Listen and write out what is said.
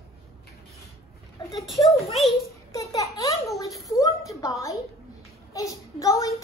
The two rays that the angle is formed by is going.